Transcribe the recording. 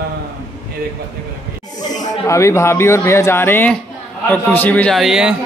ये देखो, देखो, देखो। अभी भाभी और भैया जा रहे हैं और खुशी भी जा रही है।